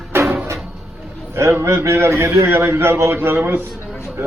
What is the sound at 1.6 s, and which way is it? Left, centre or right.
A man's voice, right.